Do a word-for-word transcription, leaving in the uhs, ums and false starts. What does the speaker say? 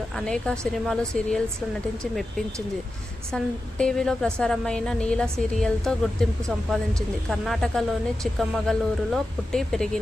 అనేక సినిమాలు, సీరియల్స్లో నటించి మెప్పించింది. సన్ టీవీలో ప్రసారమైన నీల సీరియల్తో గుర్తింపు సంపాదించింది. కర్ణాటకలోని చిక్కమగళూరులో పుట్టి పెరిగింది.